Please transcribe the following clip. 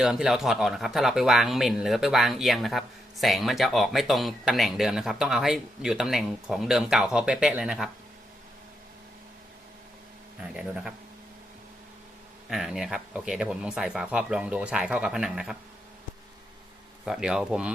ดิมที่เราถอดออกนะครับ ถ้าเราไปวางหมิ่นหรือไปวางเอียงนะครับ แสงมันจะออกไม่ตรงตำแหน่งเดิมนะครับ ต้องเอาให้อยู่ตำแหน่งของเดิมเก่าเขาเป๊ะๆเลยนะครับ เดี๋ยวดูนะครับ นี่นะครับโอเคเดี๋ยวผมลองใส่ฝาครอบลองดูฉายเข้ากับผนังนะครับ ก็เดี๋ยวผม